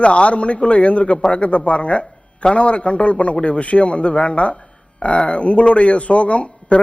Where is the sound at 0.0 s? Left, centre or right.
Left.